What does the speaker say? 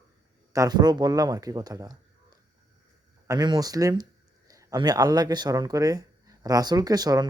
তারপরেও বললাম আর কি কথাটা। আমি মুসলিম, আমি আল্লাহকে স্মরণ করে, রাসূলকে স্মরণ।